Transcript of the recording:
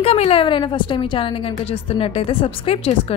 ఇంకా మీలో ఎవరైనా ఫస్ట్ టైం ఈ ఛానల్ని కనుక చూస్తున్నట్టయితే సబ్స్క్రైబ్ చేసుకోండి.